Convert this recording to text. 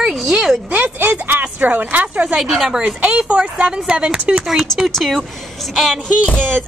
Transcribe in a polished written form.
You. This is Astro, and Astro's ID number is A4772322, and he is